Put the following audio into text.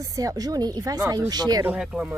Céu. Juni, e vai sair o cheiro?